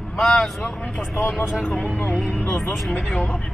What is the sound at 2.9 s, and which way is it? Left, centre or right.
Speech, centre.